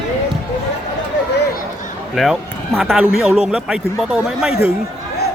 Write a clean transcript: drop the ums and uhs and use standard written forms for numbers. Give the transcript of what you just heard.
แล้วมาตาลูกนี้เอาลงแล้วไปถึงบอโต้ไหมไม่ถึง